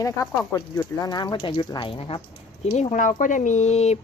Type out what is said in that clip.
นะครับก็กดหยุดแล้วน้ำก็จะหยุดไหลนะครับ ทีนี้ของเราก็จะมี